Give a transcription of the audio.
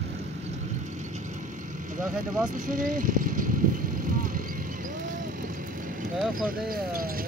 خیلی لباس بشوری؟ خورده.